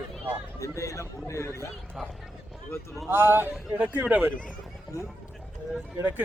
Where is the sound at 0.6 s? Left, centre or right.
Left.